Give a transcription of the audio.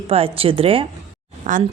ಹಚ್ಚಿದ್ರೆ.